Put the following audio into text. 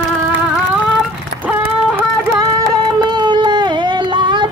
6000 मिलेला।